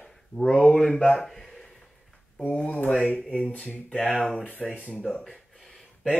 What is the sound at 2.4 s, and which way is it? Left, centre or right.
Speech, left.